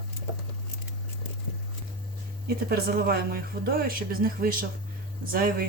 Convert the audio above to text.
І тепер заливаємо їх водою, щоб із них вийшов зайвий.